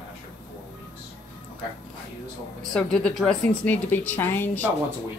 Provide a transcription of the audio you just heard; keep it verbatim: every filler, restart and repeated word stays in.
Four weeks. Okay. So do the dressings need to be changed? About once a week.